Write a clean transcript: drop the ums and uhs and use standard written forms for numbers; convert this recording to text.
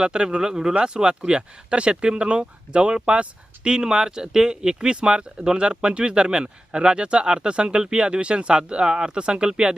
तर व्हिडिओला सुरुवात करूया. तर शेतकरी मित्रांनो, जवळपास 3 मार्च ते 21 मार्च 2025 दरम्यान राज्याचं अर्थसंकल्पीय अधिवेशन.